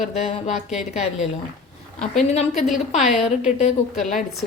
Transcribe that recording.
വെറുതെ ബാക്കിയായിട്ട് കാര്യമില്ലല്ലോ. അപ്പോൾ ഇനി നമുക്കിതിലേക്ക് പയറിട്ടിട്ട് കുക്കറിൽ അടിച്ച്.